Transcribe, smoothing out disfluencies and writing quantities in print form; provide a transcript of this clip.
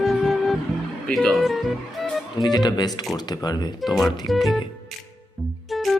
প্রীতম, তুমি যেটা বেস্ট করতে পারবে তোমার দিক থেকে।